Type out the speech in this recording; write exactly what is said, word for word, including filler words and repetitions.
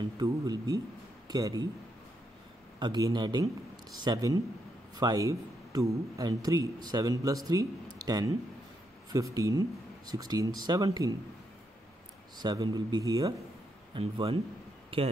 And two will be carry. Again adding seven, five, two and three. seven plus three, ten, fifteen, sixteen, seventeen. seven will be here and one carry.